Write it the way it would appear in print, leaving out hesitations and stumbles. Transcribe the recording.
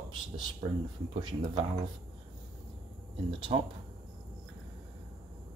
The spring from pushing the valve in the top.